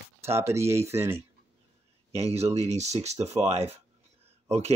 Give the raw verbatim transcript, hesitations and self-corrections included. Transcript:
Top of the eighth inning. Yankees are leading six to five. Okay.